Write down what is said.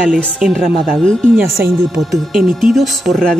Enramaday y Ñasãindy Poty, emitidos por Radio